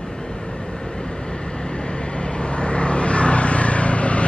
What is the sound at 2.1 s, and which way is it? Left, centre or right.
Vehicle, left.